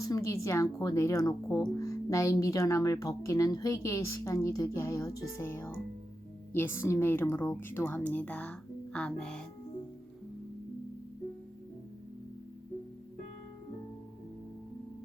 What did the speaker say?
숨기지 않고 내려놓고 나의 미련함을 벗기는 회개의 시간이 되게 하여 주세요. 예수님의 이름으로 기도합니다. 아멘.